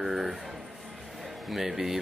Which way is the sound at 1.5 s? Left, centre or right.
Centre.